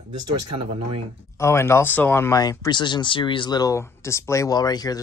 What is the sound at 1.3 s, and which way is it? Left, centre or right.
Speech, centre.